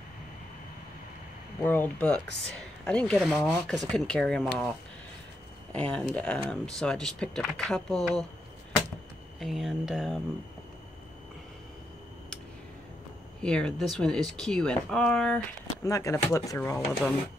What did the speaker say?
World books. I didn't get them all because I couldn't carry them all. And so I just picked up a couple. And here, this one is Q and R. I'm not going to flip through all of them.